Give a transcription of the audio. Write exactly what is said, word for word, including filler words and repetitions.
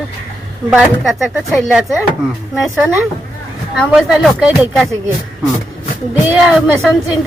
বাড়ির কাছে একটা ছেলে আছে মেশনে, আমি বলছি তাহলে ওকেই দেখে আসি গিয়ে। দিয়ে মেশন চিনতে।